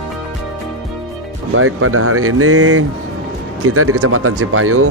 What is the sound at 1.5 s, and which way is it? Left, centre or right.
Speech, right.